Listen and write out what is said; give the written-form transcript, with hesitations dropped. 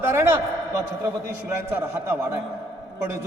आहे ना, तो छत्रपती शिवरायांचा राहता वाडा आहे. पण.